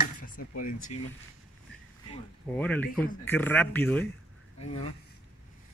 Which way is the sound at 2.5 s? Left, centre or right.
Centre.